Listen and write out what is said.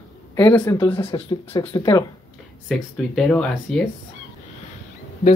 Eres entonces sextuitero. Sextuitero, así es.